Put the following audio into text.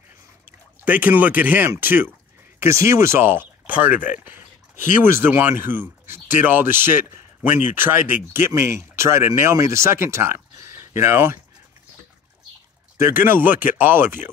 They can look at him too, because he was all part of it. He was the one who did all the shit when you tried to get me, try to nail me the second time. You know, they're going to look at all of you.